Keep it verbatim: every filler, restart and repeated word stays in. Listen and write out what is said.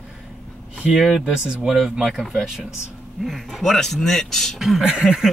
Here, this is one of my confessions. What a snitch.